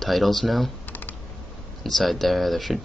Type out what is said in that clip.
Titles now. Inside there, there should